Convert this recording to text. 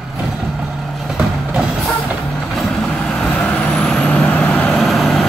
(no speech)